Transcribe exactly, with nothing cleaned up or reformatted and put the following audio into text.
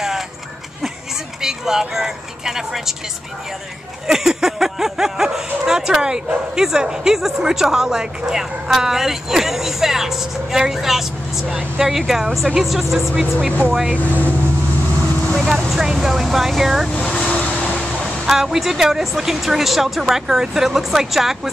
Uh, he's a big lover. He kind of French kissed me the other little while ago. That's right. He's a he's a smoochaholic. Yeah. Uh, you gotta, you gotta be fast. You gotta be fast with this guy. There you go. So he's just a sweet, sweet boy. We got a train going by here. Uh, we did notice, looking through his shelter records, that it looks like Jack was